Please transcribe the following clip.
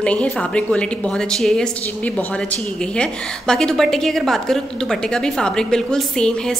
नहीं है, fabric quality बहुत अच्छी है, स्टिचिंग भी बहुत अच्छी की गई है। बाकी दुपट्टे की अगर बात करूँ तो दुपट्टे का भी फैब्रिक बिल्कुल सेम है।